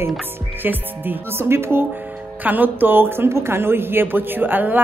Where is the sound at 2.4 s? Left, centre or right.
Right.